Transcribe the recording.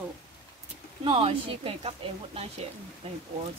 No, shi grai kap e ngut na she, dai paw.